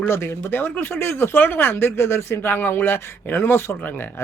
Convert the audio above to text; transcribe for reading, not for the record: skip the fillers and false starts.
உள்ளது என்பதை அவர்கள் சொல்கிறாங்க. தீர்க்கதரிசின்றாங்க, அவங்கள என்னென்னமோ சொல்கிறாங்க.